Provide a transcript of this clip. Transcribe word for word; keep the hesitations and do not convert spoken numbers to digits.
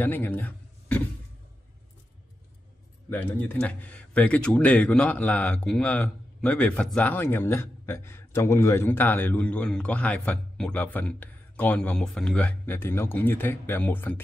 Anh em nhé. Đây, nó như thế này. Về cái chủ đề của nó là cũng nói về Phật giáo anh em nhé. Đấy, trong con người chúng ta thì luôn luôn có hai phần, một là phần con và một phần người. Đấy, thì nó cũng như thế, là một phần.